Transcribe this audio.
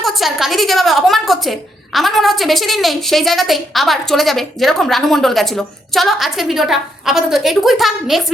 করছে আর কালিদি যেভাবে অপমান করছে, আমার মনে হচ্ছে বেশি দিন নেই, সেই জায়গাতেই আবার চলে যাবে, যেরকম রানু মণ্ডল গেছিলো। চলো আজকের ভিডিওটা আপাতত এটুকুই থাক। নেক্সট।